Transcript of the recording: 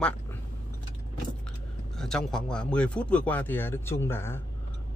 Bạn, trong khoảng 10 phút vừa qua thì Đức Trung đã